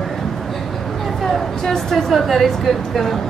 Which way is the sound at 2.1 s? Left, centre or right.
Centre.